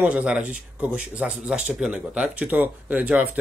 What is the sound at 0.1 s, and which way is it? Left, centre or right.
Speech, right.